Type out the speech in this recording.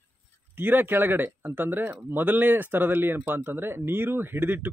ತೀರಾ ಕೆಳಗಡೆ ಅಂತಂದರೆ ಮೊದಲನೇ ಸ್ತರದಲ್ಲಿ ಏನಪ್ಪ ಅಂತಂದರೆ ನೀರು ಹಿಡಿದಿಟ್ಟು.